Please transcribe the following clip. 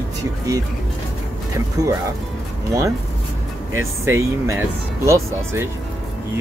To eat tempura, one is same as blood sausage.